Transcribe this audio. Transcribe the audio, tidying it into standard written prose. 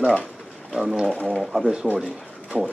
安倍総理等。